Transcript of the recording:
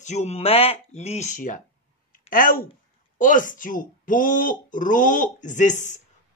Osteomalacia أو osteoporosis.